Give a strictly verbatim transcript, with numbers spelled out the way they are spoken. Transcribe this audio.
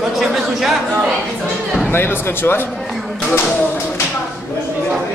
Kończymy, Zuzia? Na ilu skończyłaś?